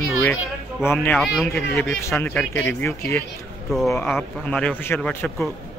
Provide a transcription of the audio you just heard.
हुए वो हमने आप लोगों के लिए भी पसंद करके रिव्यू किए। तो आप हमारे ऑफिशियल व्हाट्सएप को।